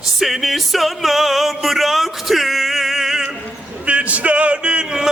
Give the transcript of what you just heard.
Seni sana bıraktım, vicdanınla.